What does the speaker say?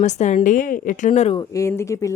నమస్తే అండి. ఎట్లున్నారు? ఏందికి పిల్ల?